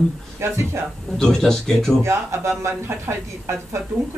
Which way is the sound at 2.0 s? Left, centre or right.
Right.